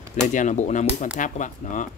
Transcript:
Lên cho em là bộ năm mũi khoan tháp các bạn. Đó.